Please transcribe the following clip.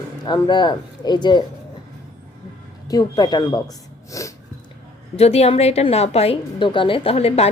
আমরা এই যে cube pattern box, যদি আমরা এটা না পাই দোকানে, তাহলে।